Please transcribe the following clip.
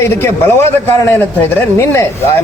ಇದಕ್ಕೆ ಬಲವಾದ ಕಾರಣ ಏನಂತ ಹೇಳಿದ್ರೆ, ನಿನ್ನೆ.